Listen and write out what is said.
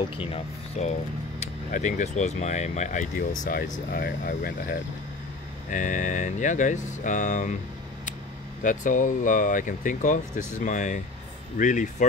Bulky enough. So I think this was my ideal size. I went ahead. And yeah, guys, that's all I can think of. This is my really first.